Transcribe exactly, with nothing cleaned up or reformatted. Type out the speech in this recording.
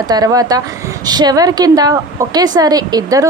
తర్వాత షవర్ కింద ఒకేసారి ఇద్దరు.